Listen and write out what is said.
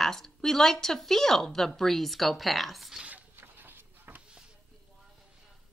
We like to feel the breeze go past.